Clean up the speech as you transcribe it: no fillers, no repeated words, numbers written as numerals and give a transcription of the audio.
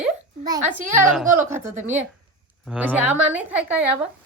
આ શિયાળામાં ગોલો ખાતો તમે? પછી આમાં નહીં થાય કાંઈ આમાં?